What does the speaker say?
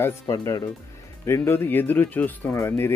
పడ్డాడు. రెండోది ఎదురు చూస్తున్నాడు అన్ని.